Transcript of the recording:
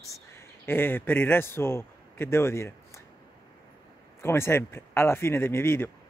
E per il resto, che devo dire? Come sempre, alla fine dei miei video.